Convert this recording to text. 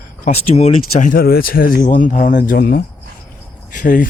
পাঁচটি মৌলিক চাহিদা রয়েছে জীবন ধারণের জন্য, সেই।